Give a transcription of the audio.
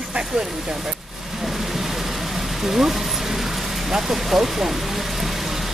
I couldn't jump it. Whoops. That's a close one.